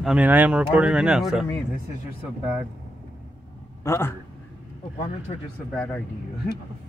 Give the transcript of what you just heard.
I mean, I am recording right now, so. Me? This is just a bad. Apartments are just a bad idea.